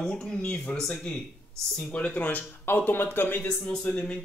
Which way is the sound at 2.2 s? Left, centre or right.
Left.